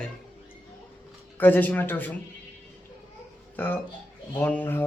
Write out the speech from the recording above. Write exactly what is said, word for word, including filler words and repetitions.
কয় যে সময় একটা ওষুধ তো বোন।